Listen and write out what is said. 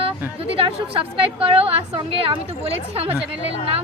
যদি dance group subscribe করো, আর সঙ্গে আমি তো বলেছি আমার চ্যানেলের নাম।